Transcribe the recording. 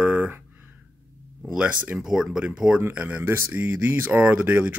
Less important but important. And then these are the daily.